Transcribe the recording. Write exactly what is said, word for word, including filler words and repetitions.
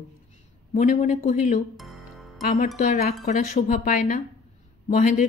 মনে মনে কহিল, আমার তো আর রাগ করার শোভা পায় না। মহেন্দ্রের।